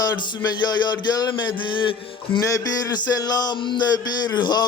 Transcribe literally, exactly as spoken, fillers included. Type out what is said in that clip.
Sümeyye yar gelmedi. Ne bir selam ne bir haber.